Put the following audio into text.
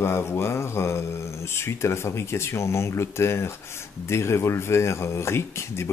Va avoir, suite à la fabrication en Angleterre des revolvers RIC, des